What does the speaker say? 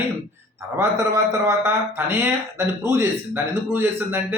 తర్వాత తర్వాత తర్వాత తనే దాన్ని ప్రూవ్ చేసింది. దాన్ని ఎందుకు ప్రూవ్ చేసిందంటే.